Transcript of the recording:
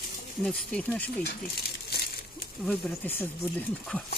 Не встигнеш вийти, вибратися з будинку.